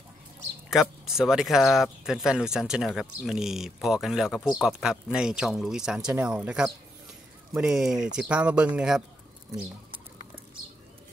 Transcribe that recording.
ครับ สวัสดีครับ แฟนๆ ลูกอีสาน Channel ครับ มื้อนี้พ้อกันแล้วกับผู้กอบครับ ในช่องลูกอีสาน Channel นะครับ มื้อนี้สิพามาเบิ่งนะครับ นี่